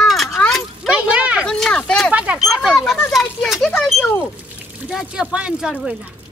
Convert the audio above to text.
आइ दुनिया से बाजार कतऽ जाइ छियै, की करै छियै? उ जाइ छियै पानि चढ़बै ला।